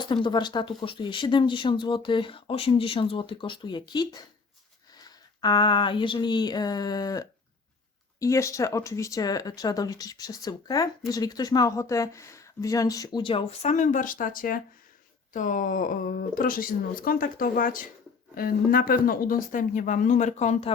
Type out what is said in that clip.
Dostęp do warsztatu kosztuje 70 zł, 80 zł kosztuje kit. A jeżeli i jeszcze oczywiście trzeba doliczyć przesyłkę. Jeżeli ktoś ma ochotę wziąć udział w samym warsztacie, to proszę się ze mną skontaktować. Na pewno udostępnię Wam numer konta.